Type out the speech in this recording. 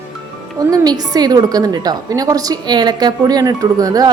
ഒന്ന് മിക്സ് ചെയ്ത് കൊടുക്കുന്നുണ്ട് കേട്ടോ. പിന്നെ കുറച്ച് ഏലക്കാപ്പൊടിയാണ് ഇട്ട് കൊടുക്കുന്നത്.